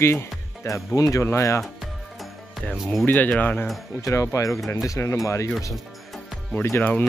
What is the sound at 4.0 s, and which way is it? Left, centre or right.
Speech, left.